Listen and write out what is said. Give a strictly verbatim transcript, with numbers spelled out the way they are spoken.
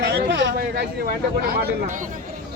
కాసి అంటే కొన్ని మాటలు.